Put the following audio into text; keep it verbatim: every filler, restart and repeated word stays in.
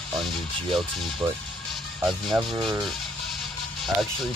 under G L T, but I've never actually.